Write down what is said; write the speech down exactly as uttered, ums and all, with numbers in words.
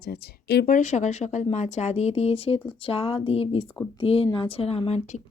আছে। এরপরে সকাল সকাল মা চা দিয়ে দিয়েছে। তো চা দিয়ে বিস্কুট দিয়ে না ছাড়া আমার ঠিক।